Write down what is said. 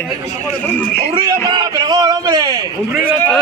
¡Un ruido para la Pregol, hombre! ¡Un ruido!